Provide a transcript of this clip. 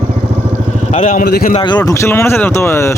আরে আমরা যেখানে আগেরবার ঢুকছিলাম মনে আছে তো?